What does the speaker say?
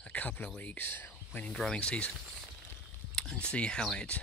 A couple of weeks when in growing season and see how it